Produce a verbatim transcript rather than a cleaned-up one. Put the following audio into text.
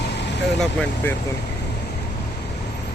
Development పేరుతో.